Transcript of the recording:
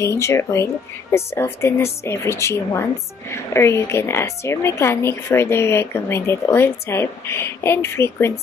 Change your oil as often as every 3 months, or you can ask your mechanic for the recommended oil type and frequency.